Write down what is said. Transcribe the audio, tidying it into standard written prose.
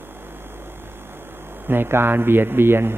ในการเบียดเบียน